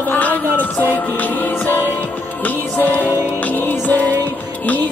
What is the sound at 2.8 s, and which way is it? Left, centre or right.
Music, left.